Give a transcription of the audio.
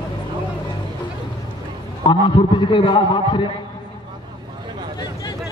Anandpur pitch की बात करें।